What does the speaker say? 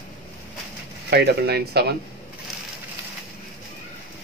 5997.